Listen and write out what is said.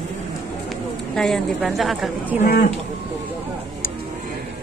Nah, yang dibantu agak kecil.